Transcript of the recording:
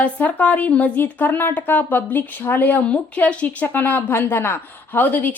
ಸರ್ಕಾರಿ ಮಸೀದ್ ಕರ್ನಾಟಕ ಪಬ್ಲಿಕ್ ಶಾಲೆಯ ಮುಖ್ಯ ಶಿಕ್ಷಕನ ಬಂಧನ. ಹೌದು.